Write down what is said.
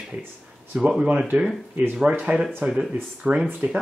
Piece. So what we want to do is rotate it so that this green sticker